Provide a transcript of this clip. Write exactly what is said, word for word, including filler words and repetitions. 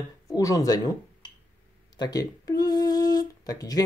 W urządzeniu. Takie taki dźwięk.